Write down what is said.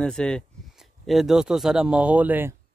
سے۔ اے دوستو ساݙا ماحول ہے۔